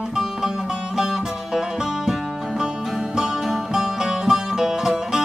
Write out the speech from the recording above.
(no speech)